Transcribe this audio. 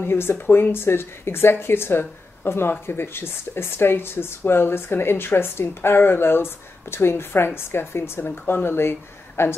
He was appointed executor of Markievicz's estate as well. There's kind of interesting parallels between Frank Skeffington and Connolly and